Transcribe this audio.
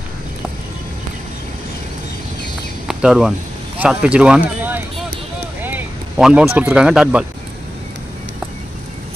Third one short pitch one, one bounce கொடுத்துருக்காங்க, dot ball.